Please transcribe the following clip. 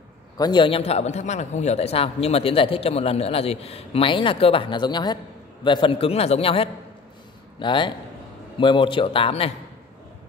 Có nhiều anh em thợ vẫn thắc mắc là không hiểu tại sao, nhưng mà Tiến giải thích cho một lần nữa là gì? Máy là cơ bản là giống nhau hết, về phần cứng là giống nhau hết. Đấy, 11,8 triệu này.